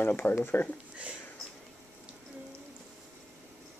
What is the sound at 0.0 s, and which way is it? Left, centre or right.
Speech, left.